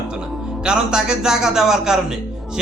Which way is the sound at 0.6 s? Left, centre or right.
Centre.